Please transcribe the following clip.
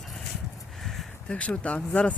Так що так, зараз.